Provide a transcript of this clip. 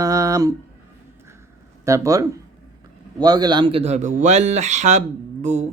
তারপর ওয়াওকে লামকে ধরবে, ওয়াল হাব্বু।